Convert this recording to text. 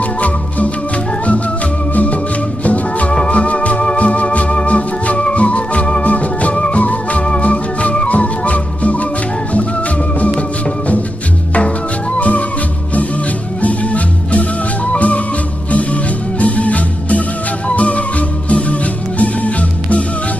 (no speech)